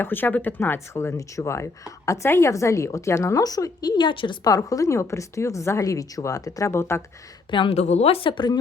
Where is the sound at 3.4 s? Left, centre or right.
Left.